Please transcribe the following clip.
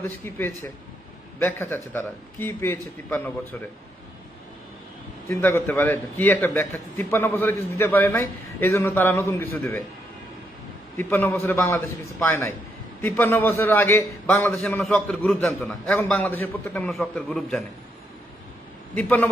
কি পেয়েছে ব্যাখ্যা চাচ্ছে তারা, কি পেয়েছে 53 বছরে? চিন্তা করতে পারে কি একটা ব্যাখ্যা। 53 বছরে কিছু দিতে পারে নাই, এই জন্য তারা নতুন কিছু দেবে। 53 বছরে বাংলাদেশে কিছু পায় নাই। 53 বছরের আগে বাংলাদেশের মানুষ রক্তের গ্রুপ জানতো না, এখন বাংলাদেশের প্রত্যেকটা মানুষ রক্তের গ্রুপ জানে। 53।